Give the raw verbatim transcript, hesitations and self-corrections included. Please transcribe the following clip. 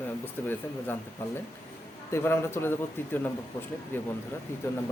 বুঝতে পেরেছেন বা জানতে পারলেন। তো এবার আমরা চলে যাব তৃতীয় নম্বর প্রশ্নে। প্রিয় বন্ধুরা, তৃতীয় নম্বর।